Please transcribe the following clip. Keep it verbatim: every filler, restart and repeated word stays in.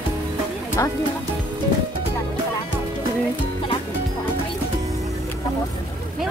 Ah, sige. Mm. Tapos,